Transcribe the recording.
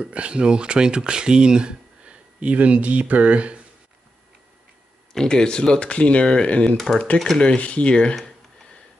Trying to clean even deeper. Okay, it's a lot cleaner, and in particular here.